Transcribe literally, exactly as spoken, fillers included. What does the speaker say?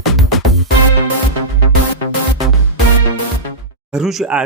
Bharuch.